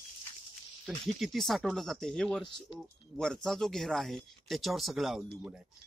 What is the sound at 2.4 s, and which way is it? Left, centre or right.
Speech, centre.